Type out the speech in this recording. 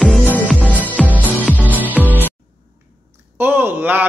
Olá,